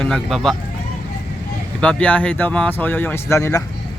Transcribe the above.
Nagbaba. Ibabiyahe daw mga soyo yung isda nila.